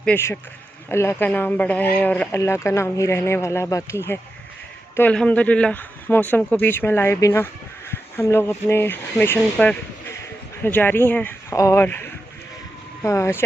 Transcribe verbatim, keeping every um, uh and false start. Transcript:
बेशक अल्लाह का नाम बड़ा है और अल्लाह का नाम ही रहने वाला बाकी है। तो अल्हम्दुलिल्लाह मौसम को बीच में लाए बिना हम लोग अपने मिशन पर जारी हैं और।